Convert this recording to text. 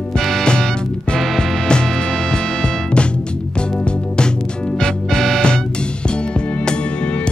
(no speech)